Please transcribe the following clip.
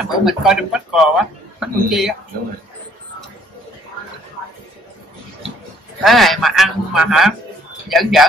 Bữa mình coi trong Costco á, bánh mochi á. Đúng rồi. Cái này mà ăn mà hả, giỡn giỡn.